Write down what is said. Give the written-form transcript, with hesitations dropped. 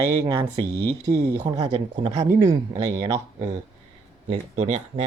งานสีที่ค่อนข้างจะคุณภาพนิดนึงอะไรอย่างเงี้ยเนาะเออ ตัวเนี้ยแน่